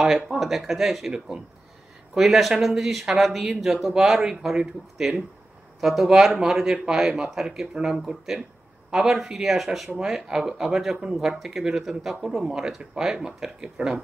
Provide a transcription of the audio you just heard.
পা দেখা যায় সেরকম। কৈলাসানন্দজি সারাদিন যতবার ওই ঘরে ঢুকতেন ততবার মহারাজের পায়ে মাথা রেখে প্রণাম করতেন। আবার ফিরে আসার সময় আবার যখন ঘর থেকে বেরোতেন তখনও মহারাজের পায়ে মাথা রেখে প্রণাম।